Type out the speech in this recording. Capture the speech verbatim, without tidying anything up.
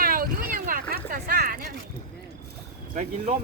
อยู่ยังว่าครับซาซาเนี่ยนี่ ไปกินลม.